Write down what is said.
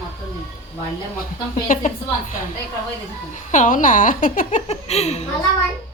మొత్తం వాళ్ళే మొత్తం పెన్సిల్స్ పంచుతారంటే ఇక్కడ పోయి తెచ్చుకుంది. అవునా?